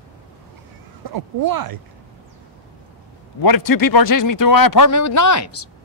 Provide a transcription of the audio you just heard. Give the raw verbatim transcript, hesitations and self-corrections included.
Why? What if two people are chasing me through my apartment with knives?